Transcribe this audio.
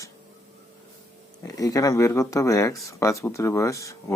এখানে বের করতে হবে এক্স, 5 পুত্রের বয়স।